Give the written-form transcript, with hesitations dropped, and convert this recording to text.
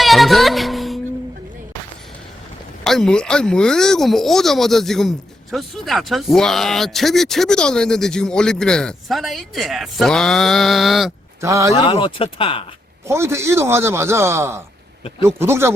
방생. 아니 뭐이고 뭐 오자마자 지금 첫수다, 첫수. 와, 채비도 안 했는데 지금 올림피네. 살아있지. 와. 자, 여러분. 바로 첫타. 포인트 이동하자마자 요 구독자.